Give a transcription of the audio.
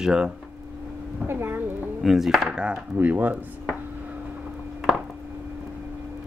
What that mean? Means he forgot who he was.